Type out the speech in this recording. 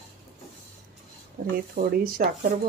तर हे थोडी साखर.